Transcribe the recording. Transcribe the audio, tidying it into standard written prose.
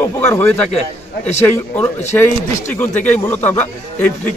উপকার হয়ে থাকে, সেই দৃষ্টিকোণ থেকেই মূলত আমরা এই ফ্রি।